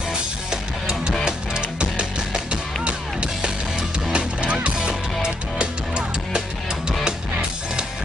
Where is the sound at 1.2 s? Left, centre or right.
Right.